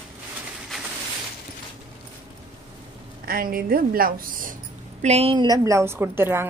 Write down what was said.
And இது blouse, பிளெயினில் blouse கொடுத்துட்றாங்க.